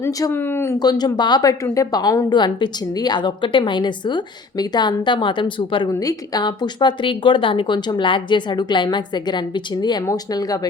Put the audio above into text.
కొంచెం బాగా పెట్టుంటే బాగుండు అనిపించింది. అదొక్కటే మైనస్. మిగతా అంతా మాత్రం సూపర్గా ఉంది. పుష్ప 3 కూడా దాన్ని కొంచెం ల్యాక్ చేశాడు క్లైమాక్స్ దగ్గర అనిపించింది. ఎమోషనల్గా.